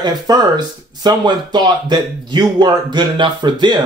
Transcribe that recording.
At first, someone thought that you weren't good enough for them.